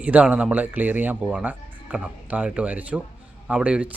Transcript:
ഇതാണ് നമ്മൾ ക്ലിയർ ചെയ്യാൻ പോവാണ്. കണ്ടോ, താഴോട്ട് വരച്ചു. അവിടെ ഒരു.